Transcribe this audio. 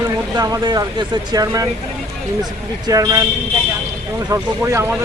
মধ্যে আমাদের আরকেএসের chairman, মিউনিসিপ্যালিটির chairman এবং সর্বোপরি আমাদের।